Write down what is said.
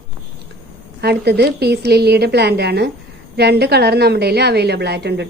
അടുത്തത് piece ലില്ലിയുടെ plant ആണ്. രണ്ട് കളർ നമ്മുടെ കയ്യിൽ അവൈലബിൾ ആയിട്ടുണ്ട്.